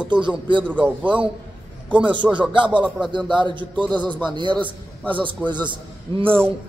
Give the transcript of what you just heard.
Botou o João Pedro Galvão, começou a jogar a bola para dentro da área de todas as maneiras, mas as coisas não